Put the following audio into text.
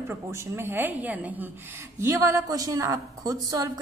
Proportion में है या नहीं। ये वाला क्वेश्चन आप खुद सॉल्व।